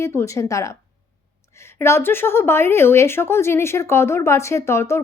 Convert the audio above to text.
তুলছেন তারা। রাজ্যসহ বাইরেও এ সকল জিনিসের কদর বাড়ছে তরতর।